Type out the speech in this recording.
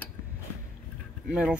Metal.